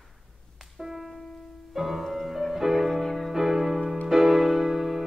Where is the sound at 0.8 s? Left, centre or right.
Centre.